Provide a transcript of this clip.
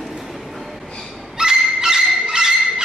(no speech)